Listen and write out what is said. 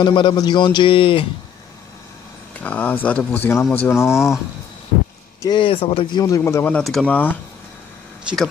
Oke, sahabat teman-teman nanti.